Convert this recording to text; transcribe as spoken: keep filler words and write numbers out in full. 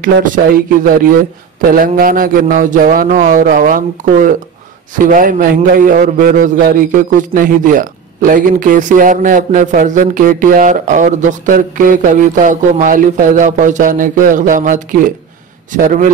Hitler शाही के ज़रिए तेलंगाना के नौजवानों और आवाम को सिवाय महंगाई और बेरोज़गारी के कुछ नहीं दिया। लेकिन के सी आर ने अपने फर्जंद के टी आर और दुख्तर के कविता को माली फ़ायदा पहुंचाने के इक़दाम किए। शर्मिला।